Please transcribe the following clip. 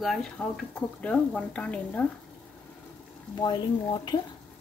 Guys, how to cook the wonton in the boiling water.